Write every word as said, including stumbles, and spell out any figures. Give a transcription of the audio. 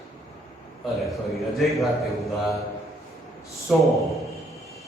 અરે સોરી, અજય ઘાતે ઉધાર સો.